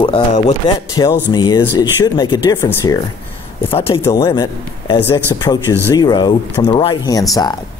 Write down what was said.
What that tells me is it should make a difference here. If I take the limit as x approaches 0 from the right-hand side.